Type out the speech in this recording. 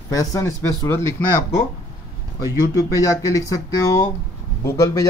Fashion space सूरत लिखना है आपको, और यूट्यूब पे जाके लिख सकते हो, गूगल पे।